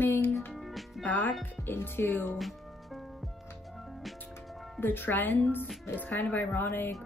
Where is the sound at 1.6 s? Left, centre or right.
Left.